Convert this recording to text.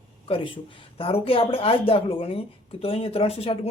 કરીશું. ધારો કે આપણે આ જ દાખલો ગણીએ કે તો અહીંયા 360.